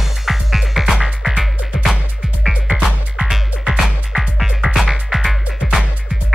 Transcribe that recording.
(no speech)